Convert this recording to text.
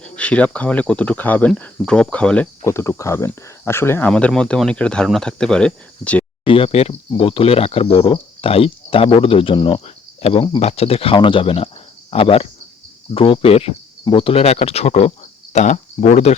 Syrup খাওয়ালে কতটুকু খাওয়াবেন, ড্রপ খাওয়ালে কতটুকু খাওয়াবেন। আসলে আমাদের মধ্যে অনেকের ধারণা থাকতে পারে যে সিরাপের বোতলের আকার বড়, তাই তা বড়দের জন্য এবং বাচ্চাদের খাওয়ানো যাবে না। আবার ড্রপের বোতলের আকার ছোট, তা বড়দের।